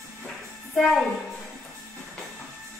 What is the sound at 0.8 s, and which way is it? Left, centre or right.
Speech, centre.